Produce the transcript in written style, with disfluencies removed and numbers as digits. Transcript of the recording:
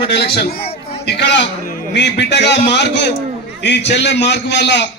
Election ఇక్కడ మీ బిడ్డగా mark, ఈ చెల్లె మార్కు వల్ల.